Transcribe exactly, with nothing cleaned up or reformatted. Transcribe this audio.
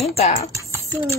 Tá? Sim.